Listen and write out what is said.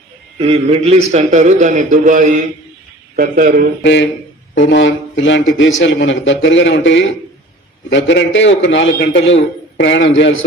ఈ middle east అంటారు దాన్ని, దుబాయ్, ఖతారు, ఒమాన్ ఇలాంటి దేశాలు మనకు దగ్గరగానే ఉంటాయి. దగ్గరంటే ఒక 4 గంటలు ప్రయాణం చేయాల్సి.